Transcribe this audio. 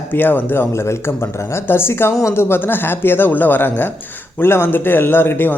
ஹாப்பியாக வந்து அவங்கள welcome பண்ணுறாங்க. தர்சிகாவும் வந்து பார்த்தீங்கன்னா ஹாப்பியாக தான் உள்ளே வராங்க. உள்ளே வந்துட்டு எல்லாருக்கிட்டையும்.